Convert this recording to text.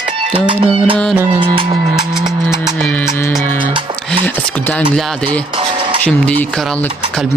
Eskiden güzeldi, şimdi karanlık kalbim.